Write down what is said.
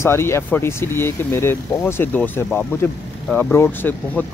सारी एफर्ट इसीलिए कि मेरे बहुत से दोस्त अहबाब मुझे अब्रोड से बहुत।